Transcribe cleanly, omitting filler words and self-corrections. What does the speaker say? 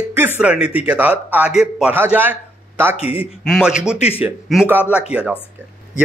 किस रणनीति के तहत आगे बढ़ा जाए ताकि मजबूती से मुकाबला किया जा सके।